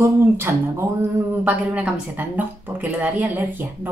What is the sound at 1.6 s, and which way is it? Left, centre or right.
A woman's voice, centre.